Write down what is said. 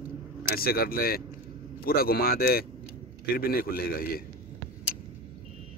ऐसे कर ले, पूरा घुमा दे, फिर भी नहीं खुलेगा ये।